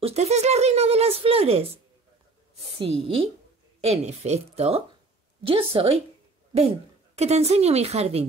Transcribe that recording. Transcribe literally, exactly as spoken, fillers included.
¿Usted es la reina de las flores? Sí, en efecto, yo soy. Ven, que te enseño mi jardín.